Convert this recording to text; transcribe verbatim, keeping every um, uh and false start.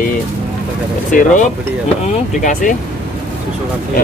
Sirup, ya, mm, dikasih susu lagi.